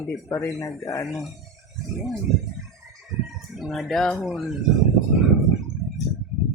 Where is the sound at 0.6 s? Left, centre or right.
Left.